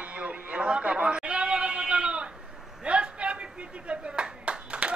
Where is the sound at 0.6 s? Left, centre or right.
Right.